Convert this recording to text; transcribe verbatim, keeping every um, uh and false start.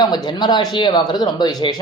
உங்க ஜென்மராசியை பார்க்கறது ரொம்ப விசேஷம்.